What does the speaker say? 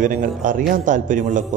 വിവരങ്ങൾ അറിയാൻ താല്പര്യമുള്ള.